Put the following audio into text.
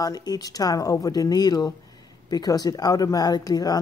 Each time over the needle, because it automatically